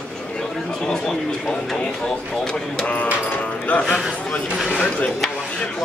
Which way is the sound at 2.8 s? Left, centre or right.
Left.